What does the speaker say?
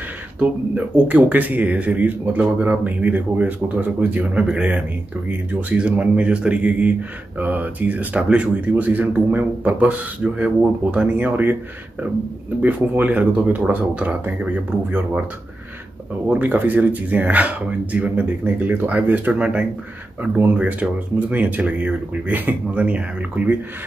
तो okay okay सी है ये सीरीज़, मतलब अगर आप नहीं भी देखोगे इसको तो ऐसा कुछ जीवन में बिगड़ेगा नहीं, क्योंकि जो सीज़न 1 में जिस तरीके की चीज़ इस्टेब्लिश हुई थी वो सीज़न 2 में वो पर्पस जो है वो होता नहीं है, और ये बेवकूफ़ों वाली हरकतों पे थोड़ा सा उतर आते हैं कि भैया prove your worth. और भी काफ़ी सारी चीज़ें हैं जीवन में देखने के लिए। तो I wasted my time, don't waste yours. मुझे नहीं अच्छी लगी है बिल्कुल भी, मज़ा नहीं आया बिल्कुल भी।